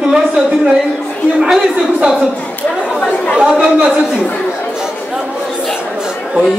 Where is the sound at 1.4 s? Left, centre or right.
Centre.